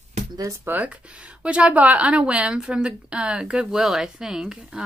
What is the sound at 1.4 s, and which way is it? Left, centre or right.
Speech, right.